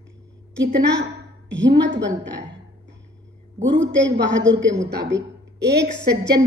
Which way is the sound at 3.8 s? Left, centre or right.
Right.